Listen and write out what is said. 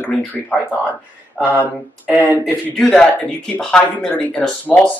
Green tree python. And if you do that and you keep high humidity in a small